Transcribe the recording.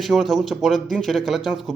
Sure থাকুন যে পরের দিন সেটা খেলার চান্স খুব।